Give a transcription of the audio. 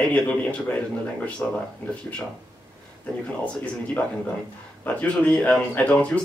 Maybe it will be integrated in the language server in the future. Then you can also easily debug in Vim. But usually I don't use